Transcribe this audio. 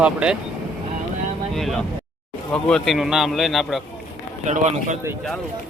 આપણે જોઈ લો, ભગવતીનું નામ લઈને આપણે ચડવાનું કરી દઈએ ચાલુ.